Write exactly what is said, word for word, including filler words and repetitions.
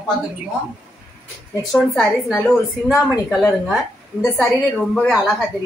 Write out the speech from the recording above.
பார்த்துட்டு இருக்கோம். Next one saris நல்ல ஒரு சிந்தாமணி கலருங்க. இந்த சாரியில ரொம்பவே அழகா தெரியும்.